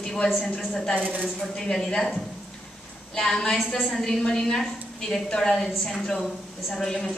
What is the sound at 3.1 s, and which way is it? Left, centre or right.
A woman's voice, centre.